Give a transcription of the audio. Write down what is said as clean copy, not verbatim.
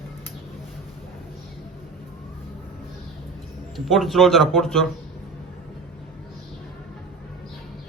पोट चोळ जरा, पोट चोळ.